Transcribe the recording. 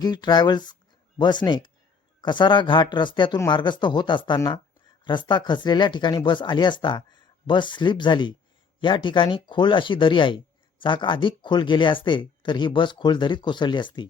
Travels बसने कसारा घाट रस्त्यातून मार्गस्थ होत असताना रस्ता खचलेल्या ठिकाणी बस आली असता बस स्लिप झाली. या ठिकाणी खोल अशी दरी आहे. चाक अधिक खोल गेले असते तर ही बस खोल दरीत कोसळली असती.